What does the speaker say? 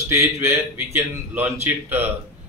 Stage where we can launch it.